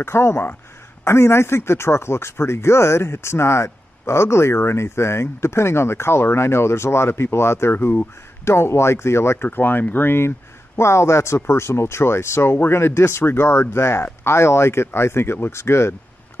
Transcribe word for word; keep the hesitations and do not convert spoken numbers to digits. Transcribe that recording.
Tacoma. I mean, I think the truck looks pretty good. It's not ugly or anything, depending on the color. And I know there's a lot of people out there who don't like the electric lime green. Well, that's a personal choice, so we're gonna disregard that. I like it. I think it looks good.